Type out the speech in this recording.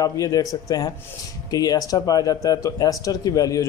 आप ये देख सकते हैं कि ये एस्टर पाया जाता है, तो एस्टर की वैल्यू।